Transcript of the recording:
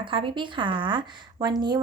นะคะพี่ๆขาวันนี้